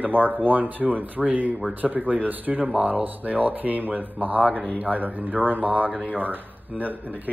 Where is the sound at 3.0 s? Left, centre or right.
Right.